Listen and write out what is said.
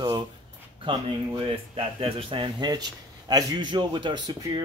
Coming with that desert sand hitch. As usual with our Superior